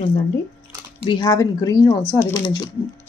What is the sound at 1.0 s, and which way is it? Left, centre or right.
Speech, centre.